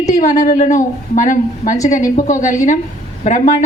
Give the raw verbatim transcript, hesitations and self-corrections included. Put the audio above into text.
నీటి వనరులను మనం మంచిగా నింపుకోగలిగినాం. బ్రహ్మాండ.